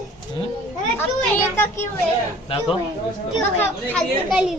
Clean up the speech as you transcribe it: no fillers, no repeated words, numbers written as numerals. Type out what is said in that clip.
हम्म? आपली का क्यू आहे? दाखव. खालती काय.